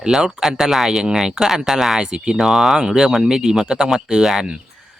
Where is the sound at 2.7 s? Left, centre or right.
Centre.